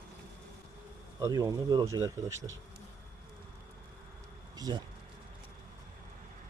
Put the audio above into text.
Arı yoğunluğu böyle olacak arkadaşlar. Güzel.